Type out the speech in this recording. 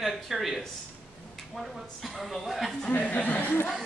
Got curious. I wonder what's on the left.